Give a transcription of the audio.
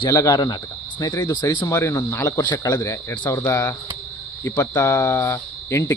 ಜಲಗಾರ ನಾಟಕ. ಸ್ನೇಹಿತರೆ, ಇದು ಸರಿಸುಮಾರು ಇನ್ನೊಂದು 4 ವರ್ಷ ಕಳೆದ್ರೆ 2028ಕ್ಕೆ.